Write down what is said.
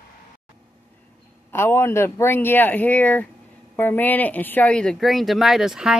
I wanted to bring you out here for a minute and show you the green tomatoes hanging.